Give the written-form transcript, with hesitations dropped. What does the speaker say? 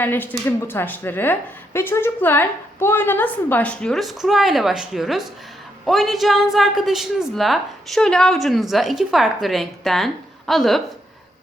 Yerleştirdim bu taşları. Ve çocuklar, bu oyuna nasıl başlıyoruz? Kura ile başlıyoruz. Oynayacağınız arkadaşınızla şöyle avucunuza iki farklı renkten alıp